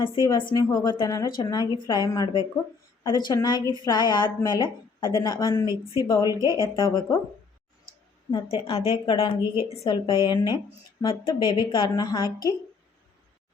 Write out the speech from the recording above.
ಹಸಿ ವಾಸನೆ ಹೋಗೋ ತನಕ ಚೆನ್ನಾಗಿ ಫ್ರೈ ಮಾಡಬೇಕು. ಅದು ಚೆನ್ನಾಗಿ ಫ್ರೈ ಆದಮೇಲೆ ಅದನ್ನು ಒಂದು ಮಿಕ್ಸಿ ಬೌಲ್ಗೆ ಎತ್ತಬೇಕು. ಮತ್ತು ಅದೇ ಕಡಾಂಗಿಗೆ ಸ್ವಲ್ಪ ಎಣ್ಣೆ ಮತ್ತು ಬೇಬಿ ಕಾರ್ನ ಹಾಕಿ.